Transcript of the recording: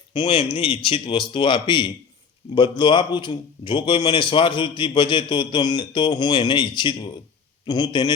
હું એમની ઈચ્છિત વસ્તુ આપી બદલો આપું છું. જો કોઈ મને સ્વાર્થ રુચિ ભજે તો હું તેને.